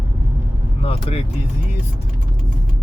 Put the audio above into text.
На третій з'їзд.